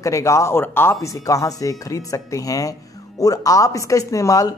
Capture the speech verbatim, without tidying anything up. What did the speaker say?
करेगा और आप इसे कहां से खरीद सकते हैं और आप इसका इस्तेमाल।